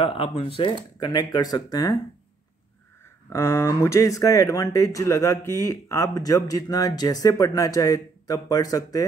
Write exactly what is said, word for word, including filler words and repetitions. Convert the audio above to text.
आप उनसे कनेक्ट कर सकते हैं। आ, मुझे इसका एडवांटेज लगा कि आप जब जितना जैसे पढ़ना चाहे तब पढ़ सकते हैं।